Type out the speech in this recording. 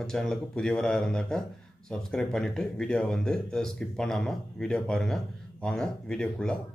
சேனலுக்கு புதியவராக இருந்தாக்கா சப்ஸ்கிரைப் பண்ணிவிட்டு வீடியோவை வந்து ஸ்கிப் பண்ணாமல் வீடியோ பாருங்கள். வாங்க வீடியோக்குள்ளே.